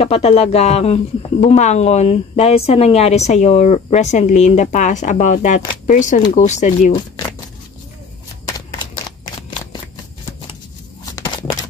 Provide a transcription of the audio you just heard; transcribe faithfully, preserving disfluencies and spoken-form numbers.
Ka pa talagang bumangon dahil sa nangyari sa'yo recently in the past about that person ghosted you.